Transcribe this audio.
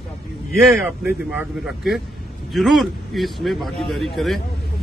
ये अपने दिमाग में रख के जरूर इसमें भागीदारी करें।